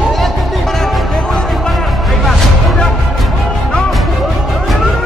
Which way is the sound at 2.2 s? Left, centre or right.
Centre.